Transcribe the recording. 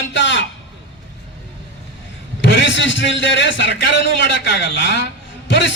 ಅಂತ. ಪರಿಶಿಷ್ಟರು ಇಲ್ದೇರೆ ಸರ್ಕಾರನೂ ಮಾಡಕ್ಕಾಗಲ್ಲ.